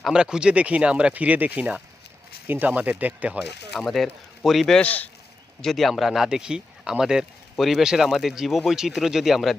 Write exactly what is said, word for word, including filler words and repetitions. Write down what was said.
আমরা খুঁজে দেখি না, আমরা ফিরে দেখি না, কিন্তু আমাদের দেখতে হয়। আমাদের পরিবেশ যদি আমরা না দেখি, আমাদের পরিবেশের আমাদের জীববৈচিত্র্য যদি আমরা।